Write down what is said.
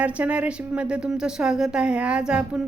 अर्चना रेसिपीमध्ये तुमचं स्वागत आहे. आज आपण